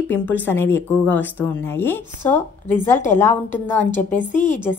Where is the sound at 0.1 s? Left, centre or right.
Centre.